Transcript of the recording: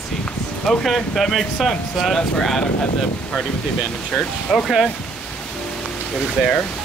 Scenes. Okay, that makes sense. So that's where Adam had the party with the abandoned church. Okay. It was there.